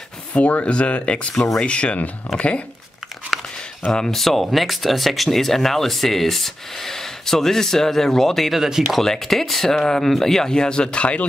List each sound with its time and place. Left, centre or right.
0.3 s speech: left
1.3 s speech: centre
1.6 s speech: left
3.3 s a sound: centre
3.9 s speech: centre
8.5 s speech: centre
9.0 s speech: centre; by 11.2 s left